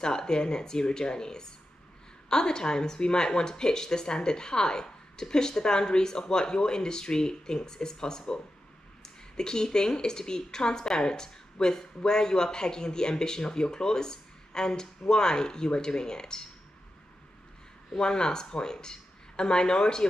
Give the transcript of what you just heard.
Start their net zero journeys. Other times, we might want to pitch the standard high to push the boundaries of what your industry thinks is possible. The key thing is to be transparent with where you are pegging the ambition of your clause and why you are doing it. One last point. A minority of